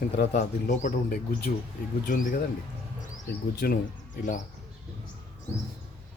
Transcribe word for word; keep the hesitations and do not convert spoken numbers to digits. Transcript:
తర్వాత అది లోపల ఉండే గుజ్జు, ఈ గుజ్జు ఉంది కదండి, ఈ గుజ్జును ఇలా.